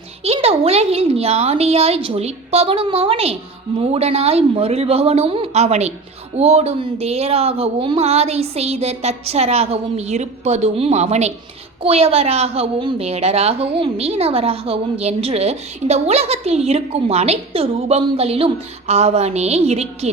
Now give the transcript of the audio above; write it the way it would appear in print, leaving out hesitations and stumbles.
இந்த உலகில் ஞானியாய் ஜொலிப்பவனும் அவனே, மூடனாய் மருள்பவனும் அவனே, ஓடும் தேராகவும் ஆதை செய்த தச்சராகவும் இருப்பதும் அவனே, குயவராகவும் வேடராகவும் மீனவராகவும் என்று இந்த உலகத்தில் இருக்கும் அனைத்து ரூபங்களிலும் அவனே இருக்கின்றான்.